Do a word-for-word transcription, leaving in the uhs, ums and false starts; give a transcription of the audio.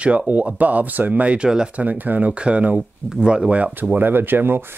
Or above, so major, lieutenant colonel, colonel, right the way up to whatever, general.